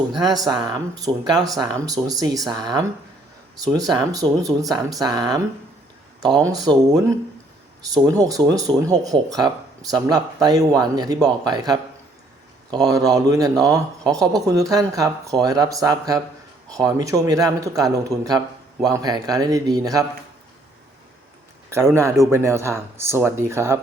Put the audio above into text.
053 093 043 030 033 ตอง0 060 066 ครับสำหรับไต้หวันอย่างที่บอกไปครับ ก็รอลุ้นกันเนาะขอขอบพระคุณทุกท่านครับ ขอให้รับทรัพย์ครับ ขอให้มีโชคมีลาภในทุกการลงทุนครับ วางแผนการเล่นดีๆนะครับ กรุณาดูเป็นแนวทาง สวัสดีครับ